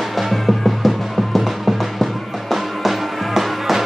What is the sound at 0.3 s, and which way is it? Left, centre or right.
Music, centre.